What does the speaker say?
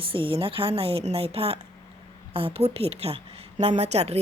สีนะคะในผ้า พูดผิดค่ะนำมาจัดเรียง